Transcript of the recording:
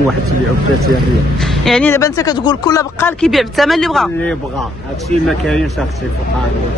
واحد تيبيعو ب 30 ريال. يعني دابا انت كتقول كل بقال كيبيع بالثمن اللي بغا. اللي بغا، هادشي ما كاينش أختي في القانون.